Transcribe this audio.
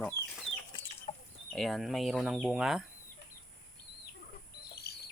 Ayan, mayroon ng bunga.